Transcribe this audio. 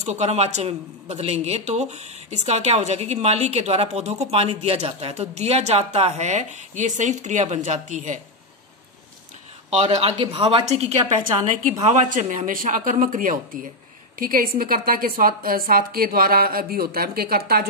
इसको कर्मवाच्य में बदलेंगे तो इसका क्या हो जाएगा कि माली के द्वारा पौधों को पानी दिया जाता है, तो दिया जाता है ये संयुक्त क्रिया बन जाती है। और आगे भाववाच्य की क्या पहचान है कि भाववाच्य में हमेशा अकर्मक क्रिया होती है, ठीक है। इसमें कर्ता के साथ के द्वारा भी होता है, कि कर्ता जो।